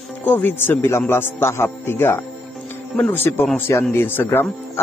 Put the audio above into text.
COVID-19 tahap 3. Menerusi pengungsian di Instagram,